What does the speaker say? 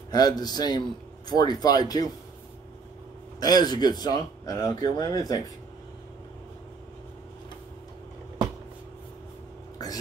Had the same 45 too. That is a good song, and I don't care what anybody thinks.